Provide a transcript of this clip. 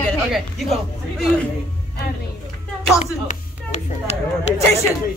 Okay, you go. Concentration.